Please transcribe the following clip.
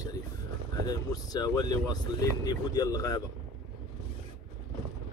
شريف، هذا المستوى اللي واصل ليه ال niveau ديال الغابة.